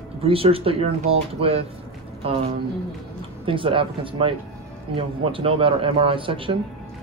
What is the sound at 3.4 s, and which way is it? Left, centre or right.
Speech, centre.